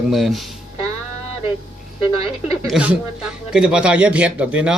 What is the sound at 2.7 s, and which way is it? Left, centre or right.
Speech, centre.